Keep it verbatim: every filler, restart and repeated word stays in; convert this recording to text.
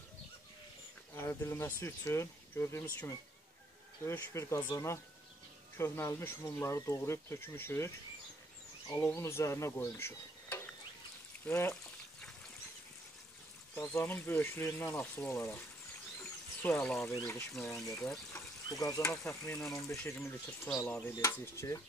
Əridilməsi üçün gördüyümüz kimi böyük bir qazana köhnəlmiş mumları doğrayıb tökmüşük, alovun üzərinə qoymuşuq və qazanın böyüklüyündən asılı olaraq su əlavə edirik müəyyən qədər. Bu qazana təxminən on beş iyirmi litr su əlavə edəcəyik ki,